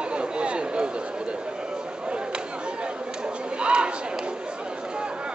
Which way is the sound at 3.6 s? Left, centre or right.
Right.